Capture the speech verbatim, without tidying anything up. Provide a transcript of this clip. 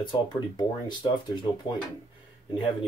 It's all pretty boring stuff. There's no point in, in having you.